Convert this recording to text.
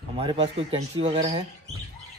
हमारे पास कोई कैंची वगैरह है?